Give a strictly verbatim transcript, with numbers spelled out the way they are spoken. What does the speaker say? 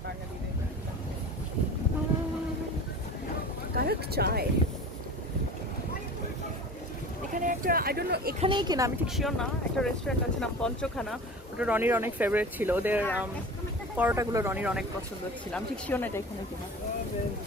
কারক চায়। এখানে একটা, I don't know এখানেই কিনা, আমি ঠিক শিওর না, একটা রেস্টুরেন্ট আছে নাম পঞ্চখানা, ওটা রনির অনেক ফেভারিট ছিল। ওদের পরোটাগুলো রনির অনেক পছন্দ ছিল। আমি ঠিক শিওর না এটা এখানে কিনা।